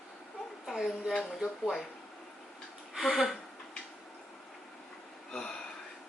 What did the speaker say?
ตาแดงๆเหมือนจะป่วย